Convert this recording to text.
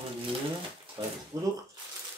Und hier, zweites Produkt.